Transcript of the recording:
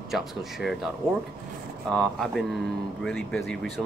jobskillshare.org. I've been really busy recently.